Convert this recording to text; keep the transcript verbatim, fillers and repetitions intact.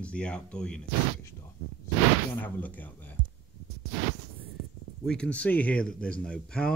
The outdoor unit switched off. So let's go and have a look out there. We can see here that there's no power.